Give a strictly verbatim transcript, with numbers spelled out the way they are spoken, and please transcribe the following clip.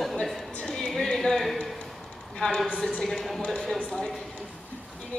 Until you really know how you're sitting and, and what it feels like. You need